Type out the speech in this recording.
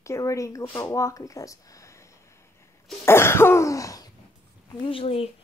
Get ready and go for a walk because usually.